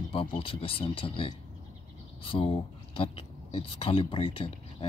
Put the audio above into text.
Bubble to the center there, so that it's calibrated.